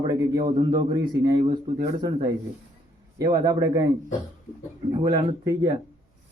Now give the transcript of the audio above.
આપણે કંઈક એવો ધંધો કરીએ છીએ ને એ વસ્તુથી અડચણ થાય છે, એવા જ આપણે કંઈ ઓલા નથી થઈ ગયા.